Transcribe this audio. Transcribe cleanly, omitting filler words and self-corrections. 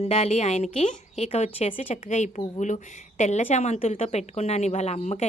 ఉండాలి ఆయనకి. ఇక వచ్చేసి చక్కగా ఈ పువ్వులు తెల్ల చామంతులతో పెట్టుకున్నాను ఇవాళ అమ్మకి.